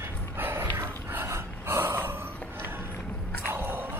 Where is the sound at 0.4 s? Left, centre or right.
Right.